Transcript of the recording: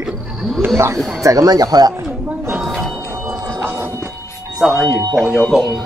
嗱，就係咁樣入去啦。收銀員放咗工。